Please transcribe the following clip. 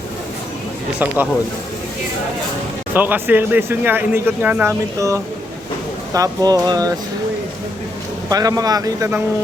Isang kahon. So kasi yun nga, inikot nga namin to. Tapos para makakita ng